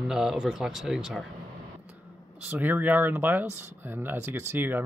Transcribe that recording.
overclock settings are. So here we are in the BIOS, and as you can see, I'm